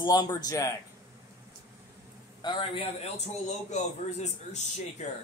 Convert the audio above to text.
Lumberjack. Alright, we have El Toro Loco versus Earthshaker.